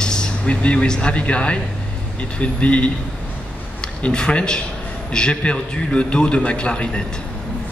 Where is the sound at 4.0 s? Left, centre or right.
Centre.